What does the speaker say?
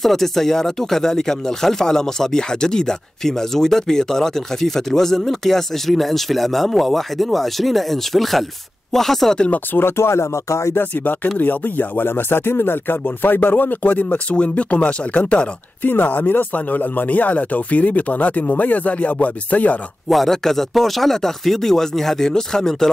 حصلت السيارة كذلك من الخلف على مصابيح جديدة، فيما زودت بإطارات خفيفة الوزن من قياس 20 إنش في الأمام و21 إنش في الخلف. وحصلت المقصورة على مقاعد سباق رياضية ولمسات من الكربون فايبر ومقود مكسو بقماش الكنتارا، فيما عمل الصانع الألماني على توفير بطانات مميزة لأبواب السيارة. وركزت بورش على تخفيض وزن هذه النسخة من طراز.